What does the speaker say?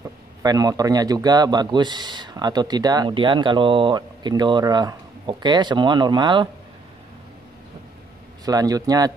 Fan motornya juga bagus atau tidak. Kemudian kalau kendor oke, semua normal. Selanjutnya